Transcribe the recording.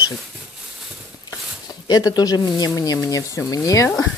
Это тоже мне, мне, мне, все мне.